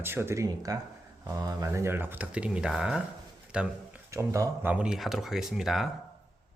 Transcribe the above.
치워드리니까 많은 연락 부탁드립니다. 일단 좀 더 마무리 하도록 하겠습니다.